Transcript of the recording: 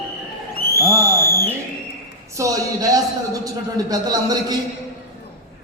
ఉంది. సో ఈ డయాస్ మీద కూర్చున్నటువంటి పెద్దలందరికీ.